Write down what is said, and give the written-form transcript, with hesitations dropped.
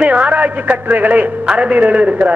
ஆராய்ச்சி கட்டுரைகளை அரபியில் எழுதியிருக்கிறார்.